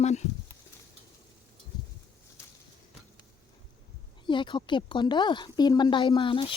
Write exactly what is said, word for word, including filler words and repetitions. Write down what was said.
มัน ยายเขาเก็บก่อนเด้อปีนบันไดมานะ